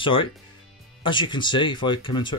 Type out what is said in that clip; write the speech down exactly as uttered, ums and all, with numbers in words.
Sorry, as you can see, if I come into it.